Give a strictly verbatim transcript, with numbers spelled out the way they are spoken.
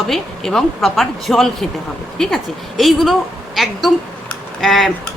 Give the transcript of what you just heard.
হবে এবং প্রপার জল খেতে হবে, ঠিক আছে? এইগুলো একদম।